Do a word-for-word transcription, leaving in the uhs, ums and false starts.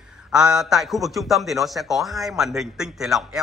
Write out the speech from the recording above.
À, tại khu vực trung tâm thì nó sẽ có hai màn hình tinh thể lỏng.